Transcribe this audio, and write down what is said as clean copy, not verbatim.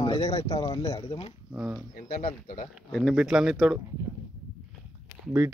5 ఎకరా ఇస్తారా అనలేదు అడుగుదామా? ఎంత అంటే అంత ఇస్తాడా? ఎన్ని బిట్లు అన్ని ఇస్తాడు? బిట్.